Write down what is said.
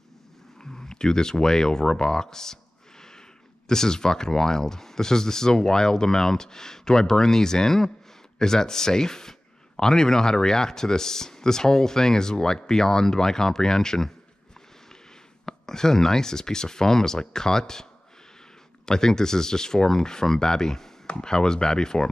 Do this way over a box. This is fucking wild. This is a wild amount. Do I burn these in? Is that safe? I don't even know how to react to this. This whole thing is like beyond my comprehension. This is nice. This piece of foam is like cut. I think this is just formed from Babby. How was Babby formed?